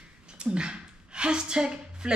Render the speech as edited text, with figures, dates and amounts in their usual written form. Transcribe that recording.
Cinga. Hashtag.